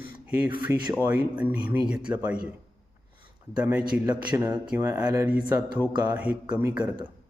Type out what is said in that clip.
हे fish oil नेहमी घेतलं पाहिजे. दम्याची लक्षणं किंवा ॲलर्जीचा धोका हे कमी करतं.